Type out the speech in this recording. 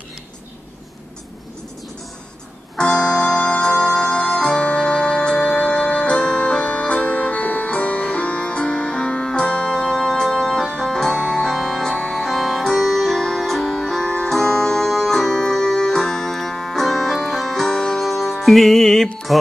(no speech)